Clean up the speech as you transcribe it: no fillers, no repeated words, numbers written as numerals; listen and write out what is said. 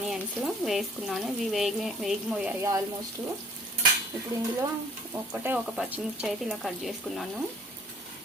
Onions వేసుకున్నాను. ఇవి వేగిపోయాయి ఆల్మోస్ట్. ఇప్పుడు ఇందులో ఒక పచ్చిమిర్చి అయితే ఇలా కట్ చేసుకున్నాను.